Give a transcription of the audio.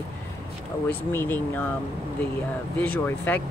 I was meeting the visual effect.